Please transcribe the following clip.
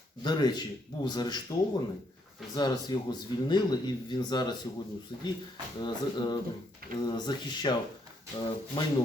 До речі, був заарештований, зараз його звільнили, і він зараз сьогодні в суді захищав майно.